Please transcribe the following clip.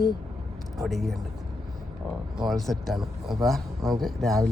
അവിടെ ഇരിക്കുന്നുണ്ട്. ഓൾ സെറ്റാണ്. അപ്പോൾ നമുക്ക് രാവിലെ.